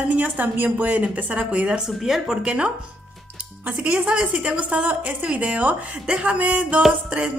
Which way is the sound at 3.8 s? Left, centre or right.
Centre.